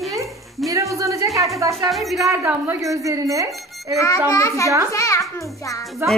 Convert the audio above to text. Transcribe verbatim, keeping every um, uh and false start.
Mira uzanacak arkadaşlar ve birer damla gözlerini. Evet, damlatacağım. Arkadaşlar bir şey yapmayacağım. Uzan.